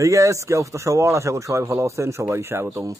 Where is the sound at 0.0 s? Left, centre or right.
Right.